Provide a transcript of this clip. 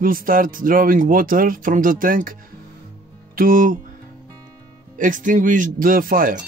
We'll start drawing water from the tank to extinguish the fire.